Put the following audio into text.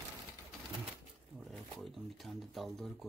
Oraya koydum. Bir tane de dalları koydum.